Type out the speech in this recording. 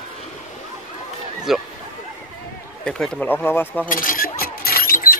So. Hier könnte man auch noch was machen.